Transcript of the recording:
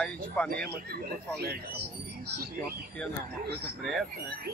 De Ipanema aqui em Porto Alegre, tá bom? Isso aqui é uma coisa breve, né?